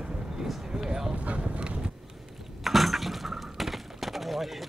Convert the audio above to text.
Oh, I hit